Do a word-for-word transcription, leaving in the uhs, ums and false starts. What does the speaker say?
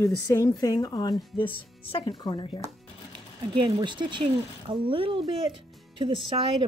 Do the same thing on this second corner here. Again, we're stitching a little bit to the side of